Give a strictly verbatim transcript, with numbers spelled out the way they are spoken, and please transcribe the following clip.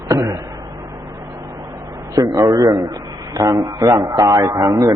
ซึ่งเอาเรื่องทางร่างกายทางเนื้อ